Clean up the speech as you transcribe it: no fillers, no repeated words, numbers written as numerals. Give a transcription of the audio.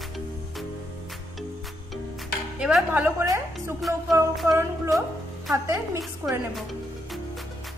এবার ভালো করে শুকনো উপকরণগুলো হাতে মিক্স করে নেব।